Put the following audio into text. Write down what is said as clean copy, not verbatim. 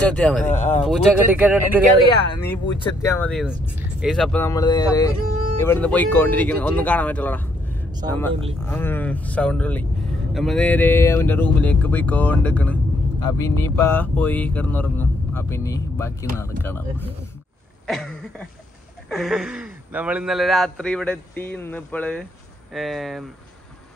മതി. പൂച്ചക്ക് ടിക്കറ്റ് എടുത്ത് എനിക്കറിയാ നീ പൂച്ചെത്തിയാ മതി. ഏസ് അപ്പൊ നമ്മള് നേരെ ഇവിടുന്ന് പോയിക്കൊണ്ടിരിക്കുന്നു. ഒന്നും കാണാൻ പറ്റില്ലടാ, സൗണ്ട് ഉള്ളി. നമ്മൾ നേരെ അവന്റെ റൂമിലേക്ക് പോയിക്കൊണ്ടിരിക്കണ്. അപ്പൊ ഇനിയിപ്പാ പോയി കിടന്നുറങ്ങും. അപ്പൊ ഇനി ബാക്കി നടക്കണം. നമ്മൾ ഇന്നലെ രാത്രി ഇവിടെ എത്തി. ഇന്നിപ്പോള്.